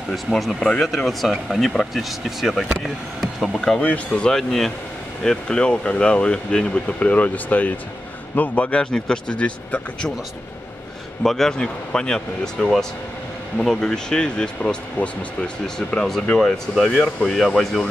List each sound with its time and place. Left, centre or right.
0.6 s speech: centre
0.8 s speech: centre
3.8 s speech: left
4.3 s speech: centre; by 8.8 s left
8.9 s speech: centre
11.2 s speech: centre